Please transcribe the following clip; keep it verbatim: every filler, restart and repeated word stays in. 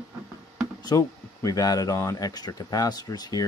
So we've added on extra capacitors here.